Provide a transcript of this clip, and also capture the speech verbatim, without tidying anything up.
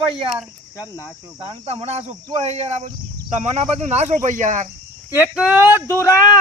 યાર. કેમ ના શોભા? તાણ તમને આ શોભતું હોય યાર આ બધું, તમને આ બધું ના શોભાય યાર. એક દુરા.